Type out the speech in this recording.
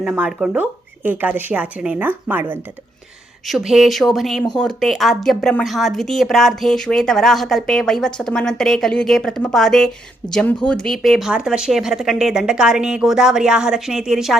ಮಾಡಿಕೊಂಡು ಏಕಾದಶಿ ಆಚರಣೆಯನ್ನು ಮಾಡುವಂಥದ್ದು. ಶುಭೇ ಶೋಭನೆ ಮುಹೂರ್ತೆ ಆದ್ಯ ಬ್ರಹ್ಮಣ ದ್ವಿತೀಯ ಪ್ರಾರ್ಧೆ ಶ್ವೇತವರಾಹಕಲ್ಪೆ ವೈವಸ್ವತಮನ್ವಂತರೆ ಕಲಿಯುಗೆ ಪ್ರಥಮ ಪಾದೆ ಜಂಬೂದ್ವೀಪೆ ಭಾರತವರ್ಷೇ ಭರತಖಂಡೆ ದಂಡಕಾರಣ್ಯೆ ಗೋದಾವರ್ಯಾಃ ದಕ್ಷಿಣೆ ತೀರೆ.